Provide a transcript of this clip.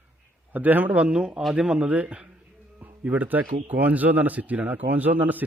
അദ്ദേഹം ഇവിടെ വന്നു. ആദ്യം വന്നത് ഇവിടുത്തെ കോൻസോ എന്ന് പറഞ്ഞ സിറ്റിയിലാണ്. ആ കോൻസോ എന്ന് പറഞ്ഞ